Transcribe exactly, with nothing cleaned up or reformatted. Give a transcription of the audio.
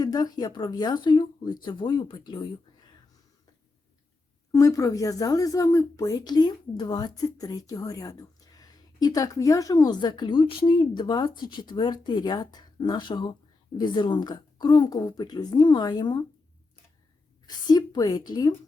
Рядах я пров'язую лицевою петлею. Ми пров'язали з вами петлі двадцять третього ряду. І так в'яжемо заключний двадцять четвертий ряд нашого візерунка. Кромкову петлю знімаємо. Всі петлі.